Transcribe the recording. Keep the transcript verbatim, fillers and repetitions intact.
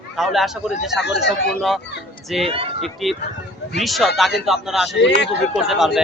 তাহলে আশা করি যে সাগরের সম্পূর্ণ যে একটি দৃশ্য তা কিন্তু আপনারা আশা করি উপভোগ করতে পারবেন।